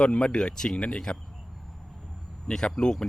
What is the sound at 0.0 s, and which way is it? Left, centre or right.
Speech, centre.